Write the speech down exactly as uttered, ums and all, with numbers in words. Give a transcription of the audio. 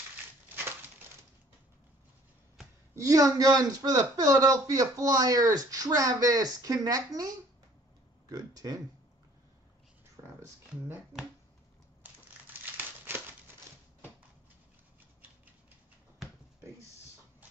Young Guns for the Philadelphia Flyers, Travis Konecny. Good tin. Travis Konecny. Base.